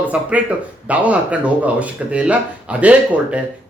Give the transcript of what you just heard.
Separate ದಾವ ಹಾಕೊಂಡು ಹೋಗೋ ಅವಶ್ಯಕತೆ ಇಲ್ಲ. ಅದೇ ಕೋರ್ಟೆ.